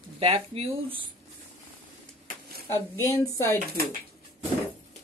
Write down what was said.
Back views, again side view.